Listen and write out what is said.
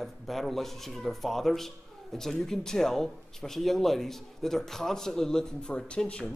Bad relationships with their fathers. And so you can tell, especially young ladies, that they're constantly looking for attention.